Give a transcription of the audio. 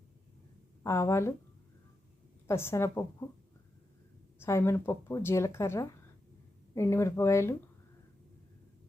ఆవాలు, పచ్చెనపప్పు, సాయమినపప్పు, జీలకర్ర, ఎండుమిరపకాయలు.